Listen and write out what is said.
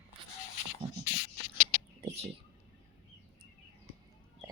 দেখি।